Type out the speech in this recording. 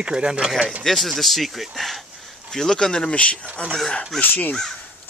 Secret under here. Okay, this is the secret. If you look under the machine,